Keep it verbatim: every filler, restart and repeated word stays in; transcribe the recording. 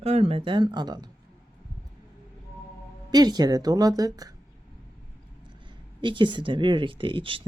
Örmeden alalım. Bir kere doladık. İkisini birlikte içten.